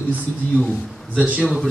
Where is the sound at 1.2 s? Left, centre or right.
Right.